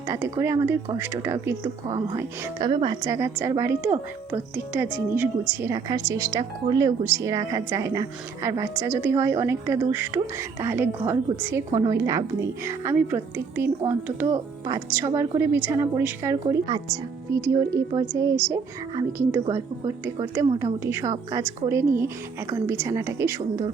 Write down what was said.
তাতে করে আমাদের কষ্টটাও কিন্তু কম হয়। তবে বাচ্চা কাচ্চার বাড়ি তো প্রত্যেকটা জিনিস গুছিয়ে রাখার চেষ্টা করলেও গুছিয়ে রাখা যায় না। আর বাচ্চা যদি হয় অনেকটা দুষ্টু, তাহলে ঘর গুছিয়ে কোনোই লাভ নেই। আমি প্রত্যেক দিন অন্তত 5-6 বার করে বিছানা পরিষ্কার করি। আচ্ছা, ভিডিওর এ পর্যায়ে এসে আমি কিন্তু গল্প করতে করতে মোটামুটি সব কাজ করে নিয়ে এখন বিছানাটাকে সুন্দর।